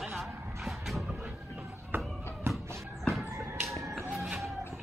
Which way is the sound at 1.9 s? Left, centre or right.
Right.